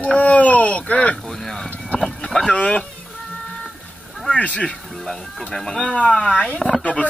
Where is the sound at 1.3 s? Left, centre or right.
Centre.